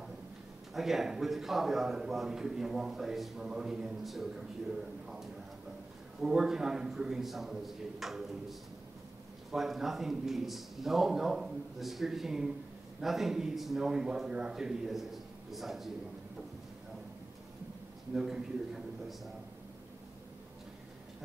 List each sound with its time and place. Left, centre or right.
0.7 s a man's voice: centre
18.1 s a man's voice: centre